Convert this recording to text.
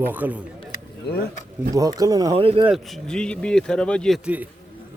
Akıl bu. Bu akıllı hani bir tarafa gitti.